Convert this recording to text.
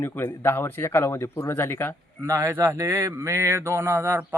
10 वर्षाच्या कालावधी पूर्ण झाली का? नाही झाले. मे 2005.